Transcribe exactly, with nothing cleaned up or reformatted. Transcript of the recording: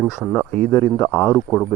ಐದರಿಂದ ಆರು ಕೊಡಬೇಕು.